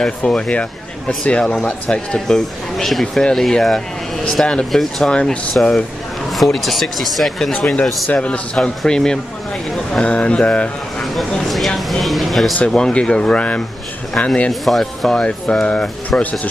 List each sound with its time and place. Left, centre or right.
0.0 s speech: centre
5.1 s speech: centre
11.3 s speech: centre
12.5 s speech: centre
14.5 s speech: centre